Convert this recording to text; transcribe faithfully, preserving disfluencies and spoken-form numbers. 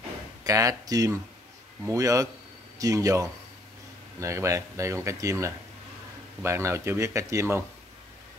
Cá chim muối ớt chiên giòn. Nè các bạn, đây con cá chim nè. Các bạn nào chưa biết cá chim không?